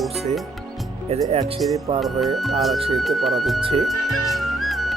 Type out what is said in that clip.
উঠছি। এই যে এক সিঁড়ি পার হয়ে আর এক সিঁড়িতে পাড়া দিচ্ছি।